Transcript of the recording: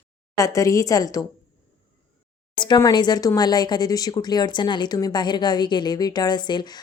तरीही चालतो. त्याचप्रमाणे जर तुम्हाला एखाद्या दिवशी कुठली अडचण आली, तुम्ही बाहेरगावी गेले, विटाळ असेल.